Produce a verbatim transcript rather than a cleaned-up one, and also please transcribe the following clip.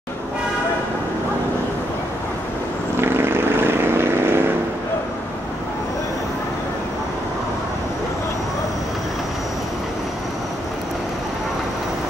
(no speech)